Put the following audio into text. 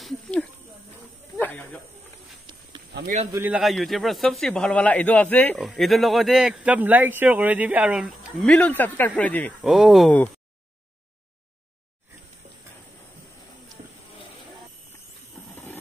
Ami khan Tuli laga YouTuber sobse bhal wala etu ase. Etu logote ekdam like, share kuri dibi aru million subscribe kuri dibi. Oh.